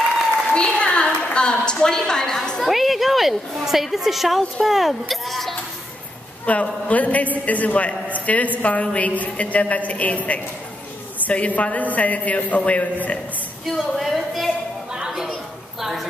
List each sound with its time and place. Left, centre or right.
0.6 s a woman's voice: centre
2.6 s a woman's voice: centre
6.4 s a man's voice: left
13.7 s a woman's voice: centre
14.9 s a sound: centre